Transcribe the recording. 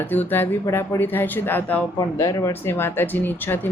આરતી ઉતારવી પડાપડી થાય છે. દાતાઓ પણ દર વર્ષે માતાજીની ઈચ્છાથી.